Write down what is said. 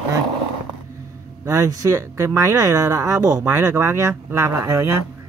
Đây. Đây, cái máy này là đã bổ máy rồi các bác nhá, làm lại rồi nhá.